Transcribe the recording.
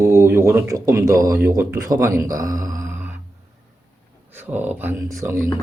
요거는 조금 더, 요것도 서반인가? 서반성인가?